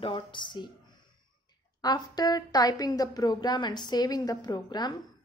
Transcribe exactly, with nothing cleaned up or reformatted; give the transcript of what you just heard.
dot c. After typing the program and saving the program,